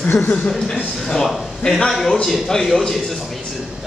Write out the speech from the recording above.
奇怪。哎，那有解，同学有解是什么意思？